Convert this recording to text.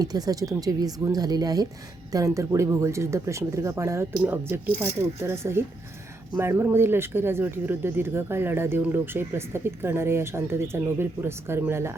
इतिहासाचे तुमचे 20 गुण झालेले आहेत. त्यानंतर पुढे भूगोलची सुद्धा प्रश्नपत्रिका पाहणार आहोत. तुम्ही ऑब्जेक्टिव्ह पाहता उत्तरासहित. म्यानमारमधील लष्करी राजवटीविरुद्ध दीर्घकाळ लढा देऊन लोकशाही प्रस्थापित करणाऱ्या या शांततेचा नोबेल पुरस्कार मिळाला.